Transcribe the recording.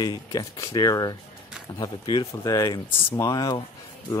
Get clearer and have a beautiful day and smile.